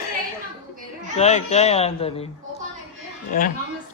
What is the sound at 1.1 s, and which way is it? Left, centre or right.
Speech, centre.